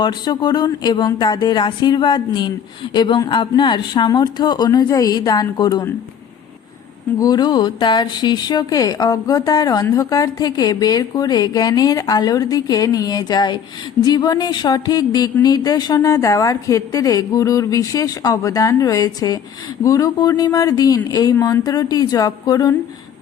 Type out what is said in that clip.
স্পর্শ করুন এবং তাদের আশীর্বাদ নিন এবং আপনার সামর্থ্য অনুযায়ী দান করুন। গুরু তার শিষ্যকে অজ্ঞতার অন্ধকার থেকে বের করে জ্ঞানের আলোর দিকে নিয়ে যায়। জীবনে সঠিক দিক নির্দেশনা দেওয়ার ক্ষেত্রে গুরুর বিশেষ অবদান রয়েছে। গুরু পূর্ণিমার দিন এই মন্ত্রটি জপ করুন।